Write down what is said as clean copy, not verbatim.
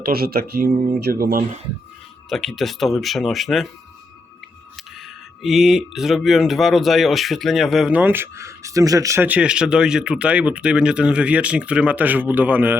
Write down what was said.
Takim, gdzie go mam, taki testowy, przenośny. I zrobiłem dwa rodzaje oświetlenia wewnątrz, z tym, że trzecie jeszcze dojdzie tutaj, bo tutaj będzie ten wywiecznik, który ma też wbudowane